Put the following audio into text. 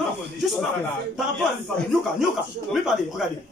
Juste par rapport à Nyoka, Nyoka, lui parler, regardez.